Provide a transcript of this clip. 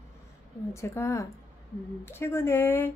제가 최근에